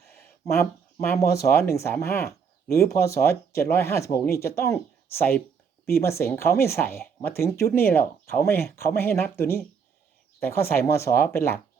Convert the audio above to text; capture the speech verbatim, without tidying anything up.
มา มามศหนึ่งสามห้าหรือพศเจ็ดร้อยห้าสิบหกนี่จะต้องใส่ปีมะเสงเขาไม่ใส่มาถึงจุดนี้แล้วเขาไม่เขาไม่ให้นับตัวนี้ แต่เขาใส่มศเป็นหลัก